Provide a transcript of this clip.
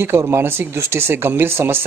और मानसिक दृष्टि से गंभीर समस्या।